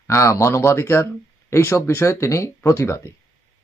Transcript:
মানবাধিকার, এইসব বিষয়ে তিনি প্রতিবাদী।